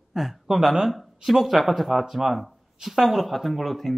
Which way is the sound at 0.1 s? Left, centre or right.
Centre.